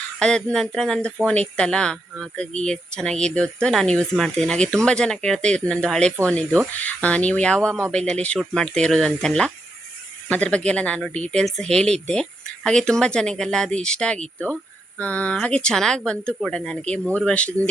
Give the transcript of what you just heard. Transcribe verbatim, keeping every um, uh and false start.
ಅದಾದ ನಂತರ ನಂದು ಫೋನ್ ಇತ್ತಲ್ಲ, ಹಾಗಾಗಿ ಚೆನ್ನಾಗಿ ಇದಿತ್ತು, ನಾನು ಯೂಸ್ ಮಾಡ್ತೀನಿ. ಹಾಗೆ ತುಂಬ ಜನ ಕೇಳ್ತಾ ಇದ್ರು ನಂದು ಹಳೆ ಫೋನ್ ಇದು, ನೀವು ಯಾವ ಮೊಬೈಲಲ್ಲಿ ಶೂಟ್ ಮಾಡ್ತಾ ಇರೋದು ಅಂತೆಲ್ಲ. ಅದ್ರ ಬಗ್ಗೆ ಎಲ್ಲ ನಾನು ಡೀಟೇಲ್ಸ್ ಹೇಳಿದ್ದೆ. ಹಾಗೆ ತುಂಬ ಜನಕ್ಕೆಲ್ಲ ಅದು ಇಷ್ಟ ಆಗಿತ್ತು. ಹಾಗೆ ಚೆನ್ನಾಗಿ ಬಂತು ಕೂಡ ನನಗೆ. ಮೂರು ವರ್ಷದಿಂದ.